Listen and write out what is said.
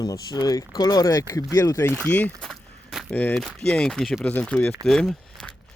Kolorek bieluteńki. Pięknie się prezentuje w tym.